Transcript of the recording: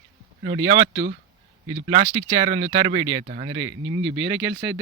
ನೋಡಿ, ಯಾವತ್ತು ಇದು ಪ್ಲಾಸ್ಟಿಕ್ ಚೇರ್ ಒಂದು ತರಬೇಡಿ ಆಯಿತಾ. ಅಂದರೆ ನಿಮಗೆ ಬೇರೆ ಕೆಲಸ ಇದ್ದರೆ.